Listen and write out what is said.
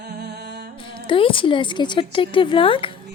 তো এই ছিল আজকে ছোট্ট একটি ব্লগ।